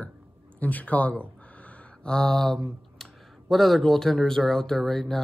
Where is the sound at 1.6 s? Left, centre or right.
Centre.